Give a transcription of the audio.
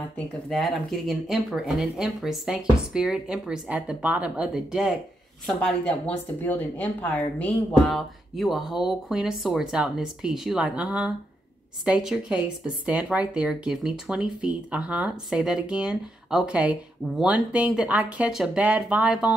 I think of that. I'm getting an emperor and an empress. Thank you, Spirit. Empress at the bottom of the deck. Somebody that wants to build an empire. Meanwhile, you a whole Queen of Swords out in this piece. You like, uh-huh. State your case, but stand right there. Give me 20 feet. Uh-huh. Say that again. Okay. One thing that I catch a bad vibe on.